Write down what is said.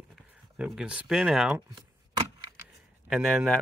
that we can spin out, and then that